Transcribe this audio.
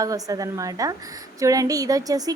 వస్తుంది అనమాట. చూడండి, ఇది వచ్చేసి.